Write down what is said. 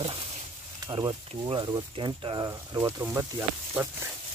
67, 68, 69, 70.